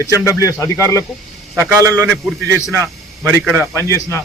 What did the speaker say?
HMWS అధికారులకు, సకాలంలోనే పూర్తి చేసిన మరి ఇక్కడ పనిచేసిన.